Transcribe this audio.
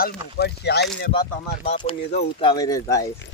હાલવું પડશે. હાલને બાપા, મારા બાપુની જો ઉતાવળે જાય છે.